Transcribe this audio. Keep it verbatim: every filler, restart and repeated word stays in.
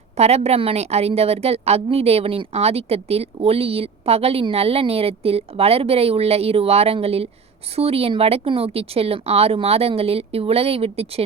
பரப்பிரம்மனை அறிந்தவர்கள் அக்னி தேவனின் ஆதிக்கத்தில் ஒளியில் பகலின் நல்ல நேரத்தில் வளர்பிறை உள்ள இரு வாரங்களில் சூரியன் வடக்கு நோக்கிச் செல்லும் ஆறு மாதங்களில் இவ்வுலகை விட்டுச்.